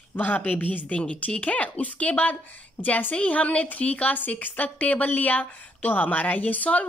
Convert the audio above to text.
वहाँ पे भेज देंगे, ठीक है। उसके बाद जैसे ही हमने 3 का 6 तक टेबल लिया तो हमारा ये सॉल्व।